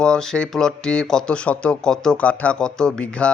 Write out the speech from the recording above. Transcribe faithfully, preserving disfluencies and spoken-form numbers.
সেই প্লটটি কত শতক, কত কাঠা, কত বিঘা।